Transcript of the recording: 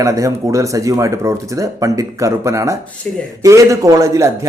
അദ്ദേഹം കൂടുതൽ സജീവമായിട്ട് പ്രവർത്തിച്ചത്? പണ്ഡിറ്റ് കറുപ്പനാണ്. ഏത് കോളേജിൽ